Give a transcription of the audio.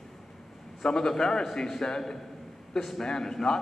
Some of the Pharisees said, "This man is not